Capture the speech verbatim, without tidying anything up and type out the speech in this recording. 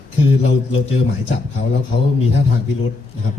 คือเราเราเจอหมายจับเขาแล้วเขามีท่าทางพิรุธนะครับ